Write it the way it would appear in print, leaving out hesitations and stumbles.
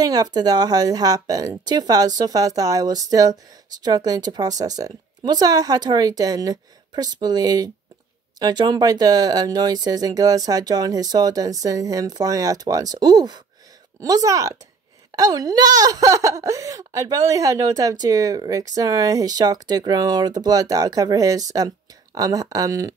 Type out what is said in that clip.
After that had happened, too fast, so fast that I was still struggling to process it. Mozart had hurried in, principally drawn by the noises, and Gilles had drawn his sword and sent him flying at once. Ooh! Mozart! Oh no! I barely had no time to reexamine his shock to groan or the blood that covered his.